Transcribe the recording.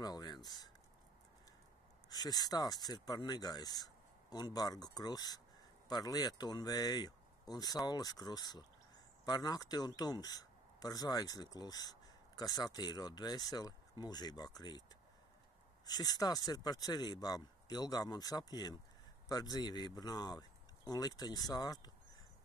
Vēl viens. Šis stāsts ir par negaisu un bargu krusu, par lietu un vēju un saules krusu, par nakti un tumsu, par zvaigzni klusu, kas attīrot dvēseli mūžībā krīt. Šis stāsts ir par cerībām, ilgām un sapņiem, par dzīvību, nāvi un likteņa sārtu.